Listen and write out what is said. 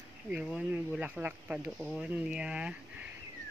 Yun, may bulaklak pa doon. Yeah.